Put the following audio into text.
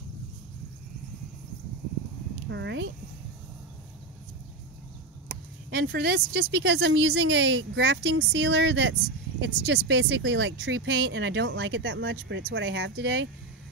All right. And for this, just because I'm using a grafting sealer it's just basically like tree paint, and I don't like it that much, but it's what I have today.